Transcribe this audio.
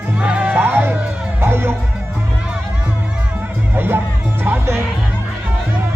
ซ้ายใบหยก ขยับชาญเดช